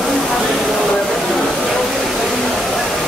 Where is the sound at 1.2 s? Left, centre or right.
Centre.